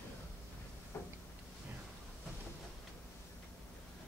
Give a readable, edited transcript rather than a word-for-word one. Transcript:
Yeah.